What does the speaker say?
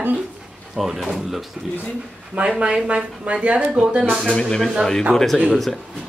Oh, then loves to eat. My the other golden Let me, you go that side, you go that side.